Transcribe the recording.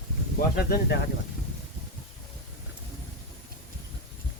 বর্ষার জন্য দেখাতে পারি।